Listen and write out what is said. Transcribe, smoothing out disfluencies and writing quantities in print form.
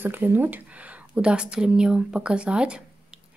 Заглянуть, удастся ли мне вам показать.